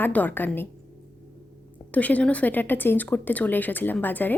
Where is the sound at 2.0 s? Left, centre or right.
Left.